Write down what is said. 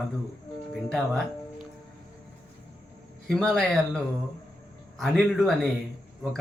కాదు, వింటావా? హిమాలయాల్లో అనిలుడు అనే ఒక